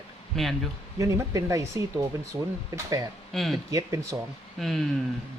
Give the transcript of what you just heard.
แม่นอยู่ อยู่นี่มันเป็นได้สี่ตัวเป็น0เป็น8เป็น7เป็น2 อืม